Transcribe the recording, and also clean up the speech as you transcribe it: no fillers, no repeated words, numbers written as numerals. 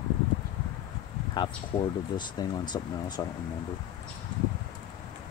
Half quart of this thing on something else, I don't remember.